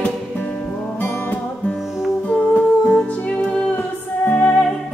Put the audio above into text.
What would you say?